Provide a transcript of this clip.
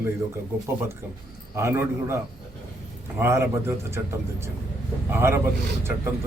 ఇది ఒక గొప్ప పథకం. ఆనాడు కూడా ఆహార భద్రత చట్టం తెచ్చింది. ఆహార భద్రత చట్టంతో.